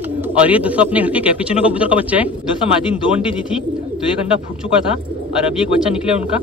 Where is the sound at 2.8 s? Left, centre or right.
Left.